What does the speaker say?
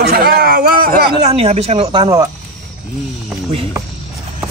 Wah, inilah nih habiskan kalau tahan, Bapak. Wih.